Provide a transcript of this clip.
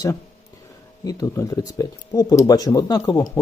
І тут 0,35. По опору бачимо однаково.